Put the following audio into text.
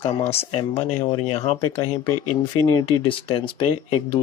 का मास m1 है और यहाँ पे कहीं पे इन्फिनिटी डिस्टेंस पे एक दूसरे।